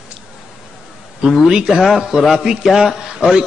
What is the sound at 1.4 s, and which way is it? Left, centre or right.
A man's voice, centre.